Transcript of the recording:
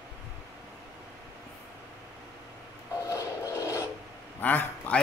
มาไป